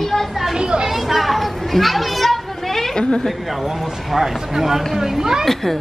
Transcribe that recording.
I think we got one more surprise. Come on.